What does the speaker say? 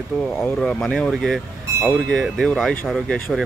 ಅವರ ಮನೆಯವರಿಗೆ, ಅವ್ರಿಗೆ ದೇವರ ಆಯುಷ್, ಆರೋಗ್ಯ, ಐಶ್ವರ್ಯ.